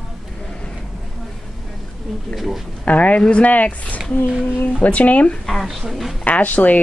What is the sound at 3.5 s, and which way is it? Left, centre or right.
Speech, left.